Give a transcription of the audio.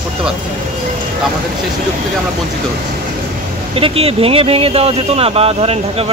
করতে পারছি না। তো আমাদের সেই সুযোগ থেকে আমরা বঞ্চিত হচ্ছি। এটা কি ভেঙে ভেঙে দেওয়া যেত না? বা ধরেন ঢাকা